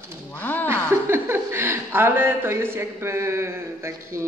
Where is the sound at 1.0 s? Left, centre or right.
Right.